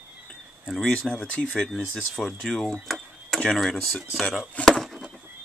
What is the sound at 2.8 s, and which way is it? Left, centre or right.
Tick-tock, centre.